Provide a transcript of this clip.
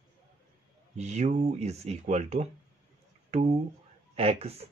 U is equal to 2x.